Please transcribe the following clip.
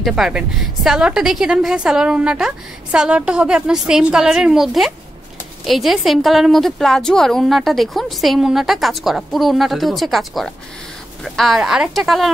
নিতে পারবেন। সালোয়ারটা দেখিয়ে দেন ভাইয়া, সালোয়ার ওড়নাটা। সালোয়ারটা হবে আপনার সেম কালারের মধ্যে, এই যে সেম কালারের মধ্যে প্লাজো, আর ওড়নাটা দেখুন সেম ওড়নাটা কাজ করা, পুরো ওড়নাটাতে হচ্ছে কাজ করা। আর আরেকটা কালার।